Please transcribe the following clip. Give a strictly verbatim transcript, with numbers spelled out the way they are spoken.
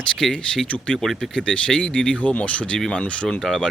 আজকে সেই চুক্তির পরিপ্রেক্ষিতে সেই নিরীহ মৎস্যজীবী মানুষজন তারা।